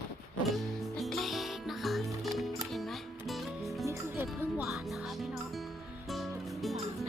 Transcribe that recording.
เล็กๆนะคะ เห็นไหม นี่คือเห็ดผึ้งหวานนะคะพี่น้อง เห็ดผึ้งหวาน